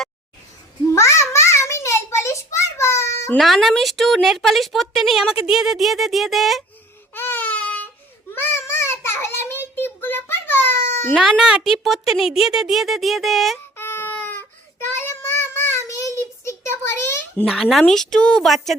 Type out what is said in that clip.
মা মা, আমি নেল পলিশ পরবো। না না মিষ্টু, নেল পালিশ পরতে নেই, আমাকে দিয়ে দে, দিয়ে দে, দিয়ে দে। হ্যাঁ, মা মা, তাহলে আমি এই টিপগুলো পরবো। না না, টিপ পরতে নেই, দিয়ে দে, দিয়ে দে, দিয়ে দে। তাহলে মা মা, আমি এই লিপস্টিকটা পরি। না না মিষ্টু, বাচ্চা।